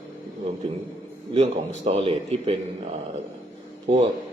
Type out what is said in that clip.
รวมถึงเรื่องของ storage ที่เป็น พวก